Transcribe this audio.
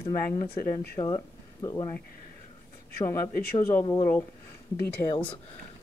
The magnets, it didn't show it, but when I show them up, it shows all the little details.